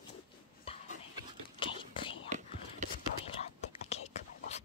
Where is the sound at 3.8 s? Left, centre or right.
Centre.